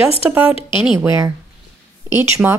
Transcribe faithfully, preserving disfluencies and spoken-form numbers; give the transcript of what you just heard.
Just about anywhere. Each mop.